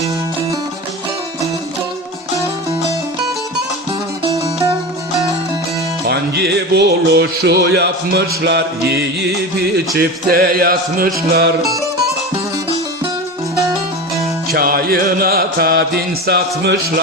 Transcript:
Hangi buluşu yapmışlar, yiyip içip de yatmışlar. Kainata din satmışlar.